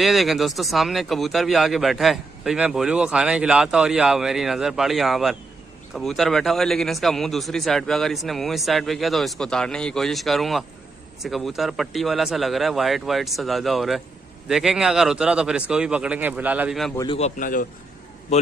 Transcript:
ये देखें दोस्तों, सामने कबूतर भी आके बैठा है। अभी मैं भोलू को खाना ही खिलाता और ये मेरी नज़र पड़ी यहाँ पर कबूतर बैठा हुआ है, लेकिन इसका मुंह दूसरी साइड पे। अगर इसने मुंह इस साइड पे किया तो इसको उतारने की कोशिश करूंगा। इसे कबूतर पट्टी वाला सा लग रहा है, वाइट वाइट सा ज़्यादा हो रहा है। देखेंगे अगर उतरा तो फिर इसको भी पकड़ेंगे। फिलहाल अभी मैं भोलू को अपना जो।